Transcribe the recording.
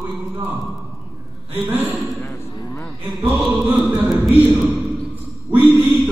Away from God. Amen? Yes, amen. And those of us that are here, we need